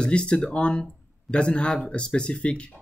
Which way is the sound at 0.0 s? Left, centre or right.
Centre.